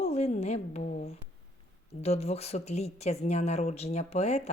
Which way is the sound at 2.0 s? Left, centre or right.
Left.